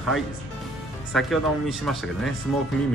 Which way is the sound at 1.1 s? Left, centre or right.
Centre.